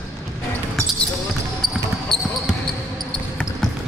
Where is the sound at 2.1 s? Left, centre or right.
Centre.